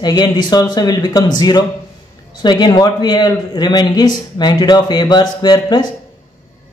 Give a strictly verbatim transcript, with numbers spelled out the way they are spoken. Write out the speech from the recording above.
Again this also will become zero. So again what we have remaining is magnitude of A bar square plus.